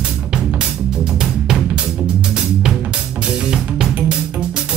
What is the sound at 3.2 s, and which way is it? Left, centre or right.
Music, centre.